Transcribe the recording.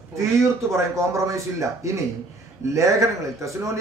തീർത്തു പറയും, കോംപ്രമൈസ് ഇല്ല. ഇനി ലേഖനങ്ങളിൽ.